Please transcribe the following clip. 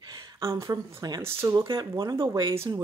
from plants to look at one of the ways in